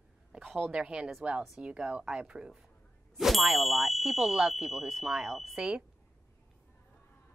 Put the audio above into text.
Like hold their hand as well, so you go, I approve. Smile a lot. People love people who smile. See?